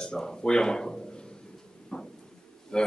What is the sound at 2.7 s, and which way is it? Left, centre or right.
Speech, centre.